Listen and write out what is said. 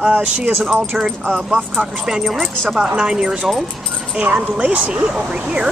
She is an altered Buff Cocker Spaniel mix, about 9 years old. And Lacey over here.